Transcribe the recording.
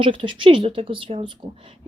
Może ktoś przyjść do tego związku.